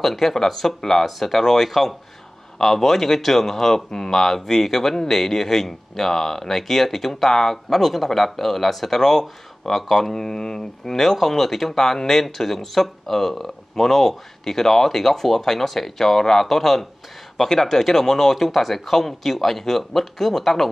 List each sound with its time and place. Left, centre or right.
0.0 s speech: centre
10.1 s mantra: left
11.0 s speech: centre